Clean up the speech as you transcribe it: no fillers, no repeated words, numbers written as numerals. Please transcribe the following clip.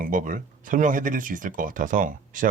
방법을 설명해 드릴 수 있을 것 같아서 시작.